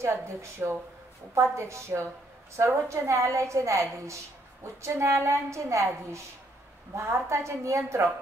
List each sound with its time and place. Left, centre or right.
0.0 s a woman's voice: right